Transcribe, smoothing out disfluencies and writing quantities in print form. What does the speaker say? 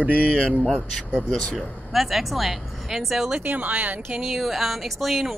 in March of this year. That's excellent. And so lithium ion, can you explain